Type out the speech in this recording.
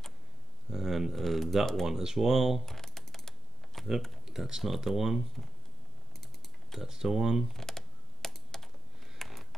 And that one as well. Yep, that's not the one. That's the one.